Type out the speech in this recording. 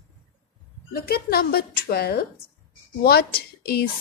Look at number 12. What is